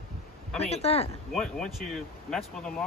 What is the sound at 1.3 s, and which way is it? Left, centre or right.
Speech, centre.